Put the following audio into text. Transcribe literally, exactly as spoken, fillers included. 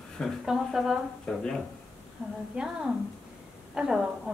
Comment ça va? Ça va bien. Ça va bien. Alors,